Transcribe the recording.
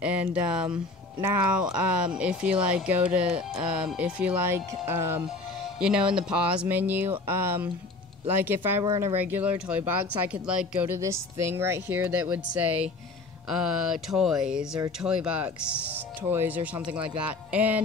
And now, if you like go to, if you like, you know, in the pause menu, like if I were in a regular Toybox, I could like go to this thing right here that would say, toys or Toybox toys or something like that. And